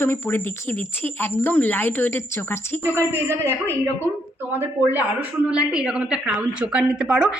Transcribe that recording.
আমি পরে দেখিয়ে দিচ্ছি, একদম লাইট ওয়েটের চোকার। চোকার পেয়ে যাবে দেখো এইরকম, তোমাদের পরলে আরো সুন্দর লাগবে। এরকম একটা ক্রাউন চোকার নিতে পারো।